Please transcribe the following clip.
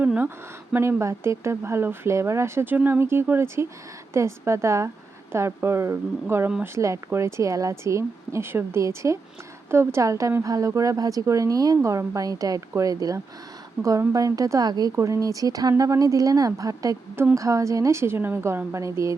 জন্য, মানে ভাতে একটা ভালো ফ্লেভার আসার জন্য আমি কি করেছি, তেজপাতা, তারপর গরম মশলা অ্যাড করেছি, এলাচি এসব দিয়েছি। তো চালটা আমি ভালো করে ভাজি করে নিয়ে গরম পানিটা অ্যাড করে দিলাম। গরম পানিটা তো আগেই করে নিয়েছি, ঠান্ডা পানি দিলে না ভাতটা একদম খাওয়া যায় না, সেজন্য আমি গরম পানি দিয়ে।